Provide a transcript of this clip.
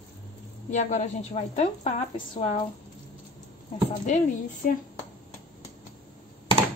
E agora a gente vai tampar, pessoal, essa delícia.